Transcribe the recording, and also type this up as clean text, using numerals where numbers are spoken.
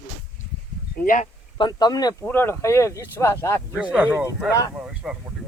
સમજ્યા? પણ તમને પૂરણ હયે વિશ્વાસ રાખજો. વિશ્વાસ હે દીકરા. વિશ્વાસ મોટી.